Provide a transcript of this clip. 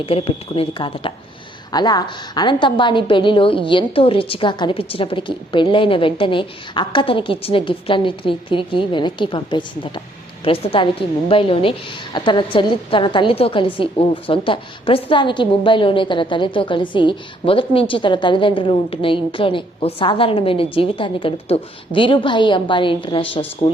దగ్గర పెట్టుకునేది కాదట. అలా అనంత్ అంబానీ పెళ్లిలో ఎంతో రిచ్గా కనిపించినప్పటికీ పెళ్ళైన వెంటనే అక్క తనకి ఇచ్చిన గిఫ్ట్లన్నింటినీ తిరిగి వెనక్కి పంపేసిందట. ప్రస్తుతానికి ముంబైలోనే తన తల్లితో కలిసి ప్రస్తుతానికి ముంబైలోనే తన తల్లితో కలిసి మొదటి నుంచి తన తల్లిదండ్రులు ఉంటున్న ఇంట్లోనే ఓ సాధారణమైన జీవితాన్ని గడుపుతూ ధీరుభాయి అంబానీ ఇంటర్నేషనల్ స్కూల్.